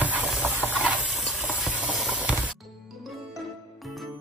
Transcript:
(no speech)